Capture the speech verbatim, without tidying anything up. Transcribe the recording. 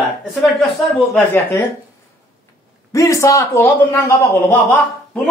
Səfər göstər bu vəziyyəti. Bir saat ola bundan qabaq olub, ha, bax. Bunu.